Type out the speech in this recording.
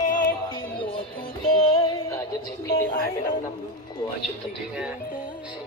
Nhân dịp kỷ niệm 25 năm của Trung tâm Thúy Nga, xin.